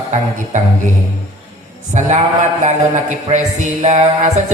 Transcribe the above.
Tanggi-tanggihin. Salamat lalo na kay Priscilla. Asan si